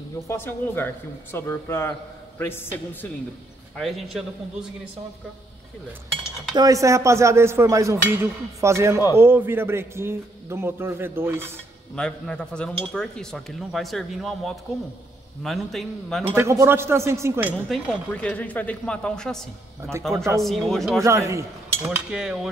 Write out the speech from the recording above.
Eu faço em algum lugar aqui um pulsador pra esse segundo cilindro. Aí a gente anda com duas ignição, vai ficar filé. Então é isso aí, rapaziada. Esse foi mais um vídeo fazendo o virabrequim do motor V2. Nós tá fazendo um motor aqui, só que ele não vai servir numa moto comum. Nós não tem como pôr uma Titan 150. Não tem como, porque a gente vai ter que matar um chassi. Vai ter que cortar um chassi hoje, o Javi. Hoje.